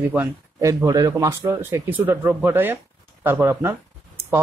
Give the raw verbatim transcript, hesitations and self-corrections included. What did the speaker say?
Point eight volt এরকম আসলো, সে কিছুটা ড্রপ ঘটাইয়ে তারপর আপনার।